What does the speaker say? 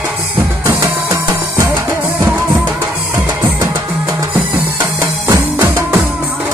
(no speech)